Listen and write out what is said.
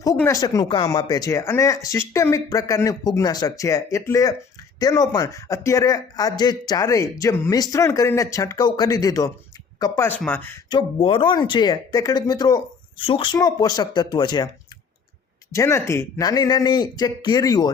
ફૂગનાશકનું કામ આપે છે અને સિસ્ટેમિક પ્રકારની ફૂગનાશક છે. એટલે તેનો પણ અત્યારે આ જે ચારેય જે મિશ્રણ કરીને છંટકાવ કરી દીધો કપાસમાં. જો બોરોન છે તે ખેડૂત મિત્રો સૂક્ષ્મ પોષક તત્વ છે, જેનાથી નાની નાની જે કેરીઓ.